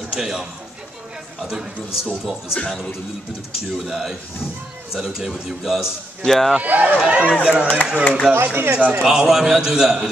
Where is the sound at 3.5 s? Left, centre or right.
Centre.